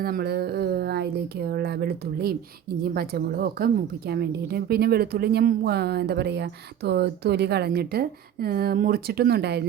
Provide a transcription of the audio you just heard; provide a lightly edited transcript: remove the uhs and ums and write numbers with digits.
നമ്മൾ അതിലേക്കുള്ള വെളുത്തുള്ളിയും ഇഞ്ചിയും പച്ചമുളകും ഒക്കെ മൂപ്പിക്കാൻ വേണ്ടിയിട്ട്. പിന്നെ വെളുത്തുള്ളി ഞാൻ എന്താ പറയുക, തൊലി കളഞ്ഞിട്ട് മുറിച്ചിട്ടൊന്നും ഉണ്ടായിരുന്നില്ല.